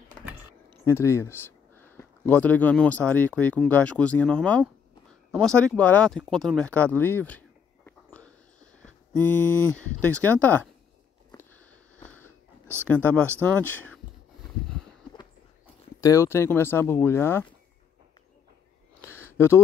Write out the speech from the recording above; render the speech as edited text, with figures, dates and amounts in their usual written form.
Entre eles. Agora tô ligando meu maçarico aí com gás de cozinha normal. É um maçarico barato, encontra no Mercado Livre. E tem que esquentar. Esquentar bastante. Até eu tenho que começar a borbulhar. Eu tô